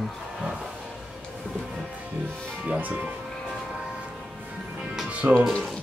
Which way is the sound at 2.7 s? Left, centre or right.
Right.